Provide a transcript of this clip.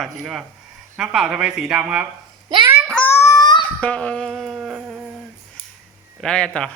จริงหรือเปล่าน้ำเปล่าทำไมสีดำครับ น้ำโค้ก แล้วอะไรต่อ